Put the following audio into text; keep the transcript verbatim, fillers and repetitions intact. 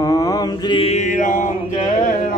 Shri Ram Jai.